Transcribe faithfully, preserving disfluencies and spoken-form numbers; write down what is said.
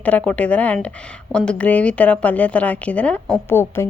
ಥರ ಕೊಟ್ಟಿದ್ದಾರೆ. ಆ್ಯಂಡ್ ಒಂದು ಗ್ರೇವಿ ಥರ, ಪಲ್ಯ ಥರ ಹಾಕಿದ್ದಾರೆ. ಉಪ್ಪು, ಉಪ್ಪಿನ.